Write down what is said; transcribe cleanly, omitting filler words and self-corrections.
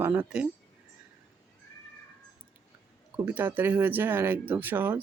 বানাতে। খুবই তাড়াতাড়ি হয়ে যায় আর একদম সহজ।